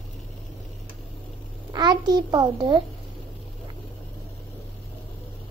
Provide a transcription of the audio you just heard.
Add tea powder.